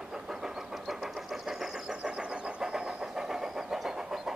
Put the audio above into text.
(no speech)